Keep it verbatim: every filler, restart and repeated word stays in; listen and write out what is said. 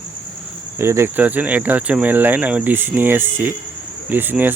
এই যে দেখতে পাচ্ছেন, এটা হচ্ছে মেন লাইন। আমি ডিসি নিয়ে এসেছি, ডিসি নিয়ে।